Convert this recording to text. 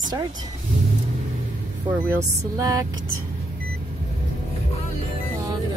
Start. Four wheel select.